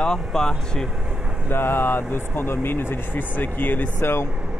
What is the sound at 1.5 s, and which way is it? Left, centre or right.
Speech, left.